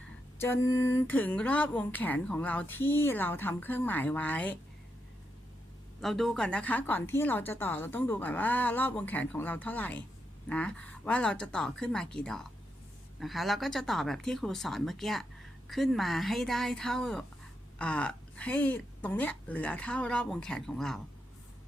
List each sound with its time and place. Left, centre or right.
0.3 s speech: centre
6.0 s speech: centre